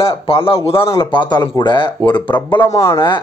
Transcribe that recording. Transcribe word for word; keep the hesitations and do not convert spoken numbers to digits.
பல உதாரணங்களை பார்த்தாலும் கூட ஒரு பிரபலமான